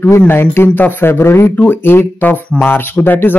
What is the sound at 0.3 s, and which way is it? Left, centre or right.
Speech, left.